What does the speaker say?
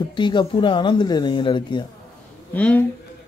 छुट्टी का पूरा आनंद ले रही हैं लड़कियां।